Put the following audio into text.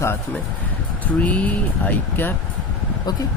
साथ में 3 i cap, okay.